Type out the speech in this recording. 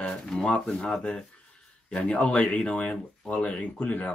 المواطن هذا يعني الله يعينه وين، والله يعين كل العراق.